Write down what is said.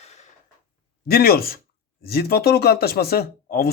Dinliyoruz. Zitvatoruk Antlaşması.